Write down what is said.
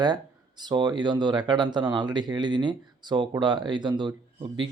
So ಇದೊಂದು record ಅಂತ ನಾನು ಆಲ್ರೆಡಿ ಹೇಳಿದ್ದೀನಿ. ಸೊ ಕೂಡ ಇದೊಂದು ಬಿಗ್.